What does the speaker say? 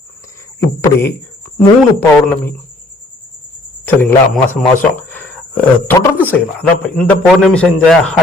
இப்படி 3 பௌர்ணமி, சரிங்களா? மாதம் மாதம் தொடர்ந்து செய்யணும். அதான் இந்த பௌர்ணமி செஞ்ச